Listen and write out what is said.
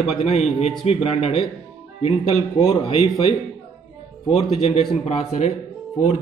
பார்த்தீங்கன்னா HP branded Intel Core i5 fourth generation processor, 4.